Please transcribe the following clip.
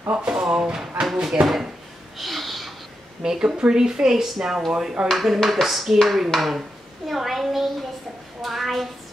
Uh-oh, I will get it. Make a pretty face now, or are you going to make a scary one? No, I made a surprise.